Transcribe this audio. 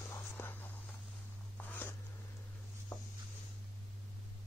Love them.